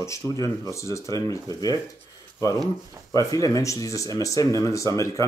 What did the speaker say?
Studien, was dieses Trennmilch bewirkt. Warum? Weil viele Menschen dieses MSM nehmen, das amerikanische.